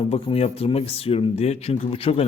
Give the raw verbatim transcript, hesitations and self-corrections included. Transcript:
Bakımı yaptırmak istiyorum diye. Çünkü bu çok önemli.